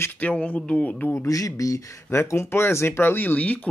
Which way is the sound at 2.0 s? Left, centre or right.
Left.